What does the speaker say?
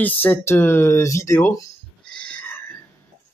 Cette vidéo.